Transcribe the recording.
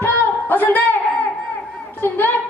O Shinde. Shinde.